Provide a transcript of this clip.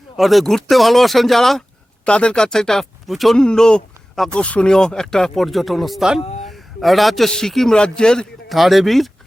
অর্থাৎ ঘুরতে ভালোবাসেন যারা, তাদের কাছে এটা প্রচণ্ড আকর্ষণীয় একটা পর্যটন স্থান। এটা হচ্ছে সিকিম রাজ্যের ধারেবীর।